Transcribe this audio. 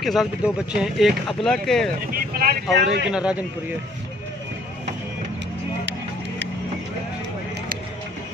के साथ भी दो बच्चे हैं, एक अबला के और एक जना राजनपुरी है।